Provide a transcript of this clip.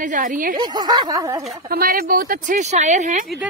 जा रही हैं। हमारे बहुत अच्छे शायर हैं।